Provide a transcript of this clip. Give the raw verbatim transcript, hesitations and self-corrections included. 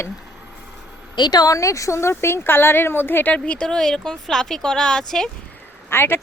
এটা অনেক সুন্দর পিঙ্ক কালারের মধ্যে, এটার ভিতরেও এরকম ফ্লাফি করা আছে। আর এটা।